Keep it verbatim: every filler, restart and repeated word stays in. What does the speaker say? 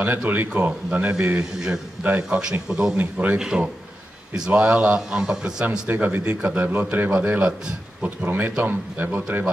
Ne toliko, da ne bi že kdaj kakšnih podobnih projektov izvajala, ampak predvsem s tega vidika, da je bilo treba delati pod prometom, da je bilo treba.